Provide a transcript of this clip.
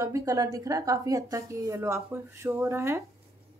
अभी कलर दिख रहा है काफ़ी हद तक ये येलो आपको शो हो रहा है।